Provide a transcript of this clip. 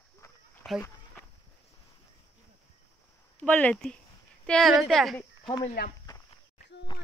खै। बल्ल त्यहाँ त्यहाँ।